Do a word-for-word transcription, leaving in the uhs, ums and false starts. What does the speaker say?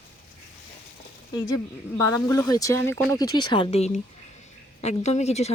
এই যে বাদামগুলো হয়েছে, আমি কোনো কিছুই সার দিইনি, একদমই কিছু সার।